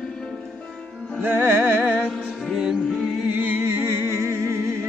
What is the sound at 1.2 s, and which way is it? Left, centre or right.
Music, right.